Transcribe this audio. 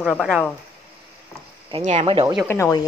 Rồi bắt đầu cả nhà mới đổ vô cái nồi.